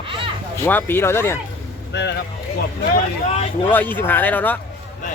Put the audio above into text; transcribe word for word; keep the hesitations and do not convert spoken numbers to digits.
หัวปีเราแล้วเนี่ย ได้แล้วครับขวบนึงพอดี สูงร้อยยี่สิบห้าได้แล้วเนาะ